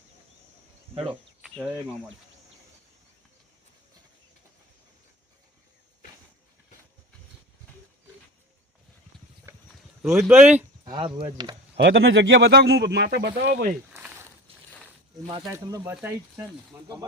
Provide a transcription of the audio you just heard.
હેડો, જય મામાડી. રોહિતભાઈ. હા ભુવાજી. હવે તમે જગ્યા બતાવો, હું માતા બતાવો ભાઈ. એ માતાએ તમને બતાવી જ છે ને.